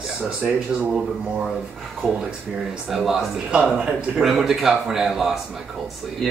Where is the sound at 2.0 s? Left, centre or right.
Centre.